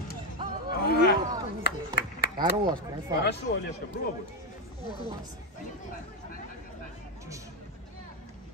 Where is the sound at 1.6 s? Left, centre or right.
Left.